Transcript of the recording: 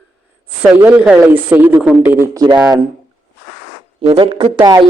செயல்களை செய்து கொண்டிருக்கிறான். எதற்கு தாய்?